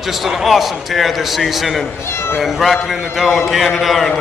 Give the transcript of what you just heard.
Just an awesome tear this season and racking in the dough in Canada and